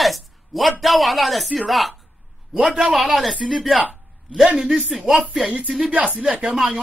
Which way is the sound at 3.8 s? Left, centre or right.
Right.